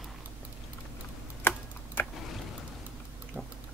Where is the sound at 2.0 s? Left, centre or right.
Left.